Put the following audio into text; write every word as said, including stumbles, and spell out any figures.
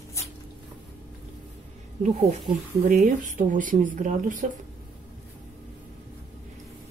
Духовку грею сто восемьдесят градусов.